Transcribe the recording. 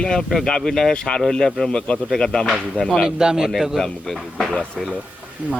আপনার গাভী না হয় সার হইলে আপনার কত টাকা দাম আসবে? অনেক দামি একটা গরু। অনেক দাম গরু আছে।